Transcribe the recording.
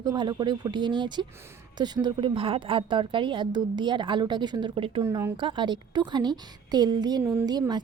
ভালো করে ফুটিয়ে নিয়েছি। তো সুন্দর করে ভাত আর তরকারি আর দুধ দিয়ে আর আলুটাকে সুন্দর করে একটু লঙ্কা আর একটুখানি তেল দিয়ে নুন দিয়ে।